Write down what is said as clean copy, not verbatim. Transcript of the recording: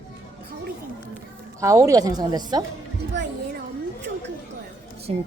가오리 생성됐어. 가오리가 생성됐어? 이번에 얘는 엄청 클 거야.